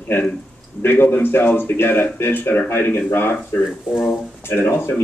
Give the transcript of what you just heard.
Can wriggle themselves to get at fish that are hiding in rocks or in coral, and it also